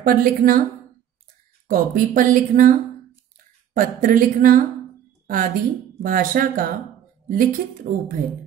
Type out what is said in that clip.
पर लिखना, कॉपी पर लिखना, पत्र लिखना आदि भाषा का लिखित रूप है।